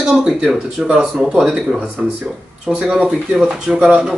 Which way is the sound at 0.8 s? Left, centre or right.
Right.